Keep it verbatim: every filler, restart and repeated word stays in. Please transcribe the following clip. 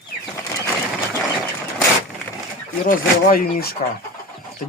І розриваю мішка.